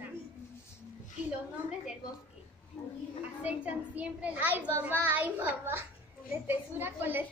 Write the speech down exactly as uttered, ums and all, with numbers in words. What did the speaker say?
Y los nombres del bosque acechan siempre la Ay, mamá, ay, mamá. La espesura con la.